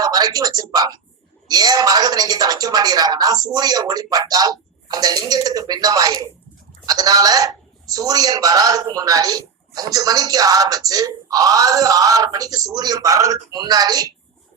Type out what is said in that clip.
வரைக்கும் வச்சிருப்பாங்க. ஏன் மரகத லிங்கத்தை வைக்க மாட்டேங்கிறாங்கன்னா, சூரிய ஒளி பட்டால் அந்த லிங்கத்துக்கு பின்னமாயிரும். அதனால சூரியன் வராதுக்கு முன்னாடி 5 மணிக்கு ஆரம்பிச்சு 6 6 மணிக்கு சூரியன் வர்றதுக்கு முன்னாடி.